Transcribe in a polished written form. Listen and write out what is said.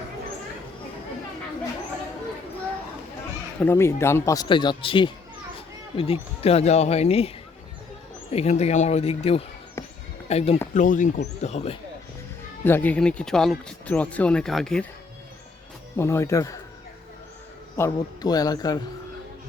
এখন আমি ডান পাশটায় যাচ্ছি, ওই দিকটা যাওয়া হয়নি। এখান থেকে আমার ওই দিক দিয়েও একদম ক্লোজিং করতে হবে। যাকে এখানে কিছু আলোকচিত্র আছে অনেক আগের, মনে হয় এটার পার্বত্য এলাকার।